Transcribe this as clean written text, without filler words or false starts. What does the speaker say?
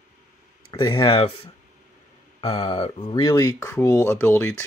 They have really cool ability